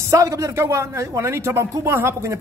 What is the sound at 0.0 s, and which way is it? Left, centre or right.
A man's voice, right.